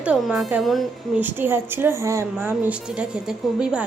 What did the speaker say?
তো মা কেমন মিষ্টি খাচ্ছিল। হ্যাঁ, মা মিষ্টিটা খেতে খুবই ভালো।